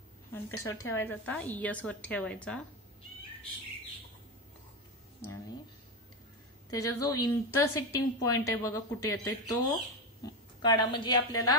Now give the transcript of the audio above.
आणि कशावर ठेवायचा आता? यसवर ठेवायचा. आणि त्याचा जो इंटरसेक्टिंग पॉइंट आहे बघा कुठे येतोय तो काढा, म्हणजे आपल्याला.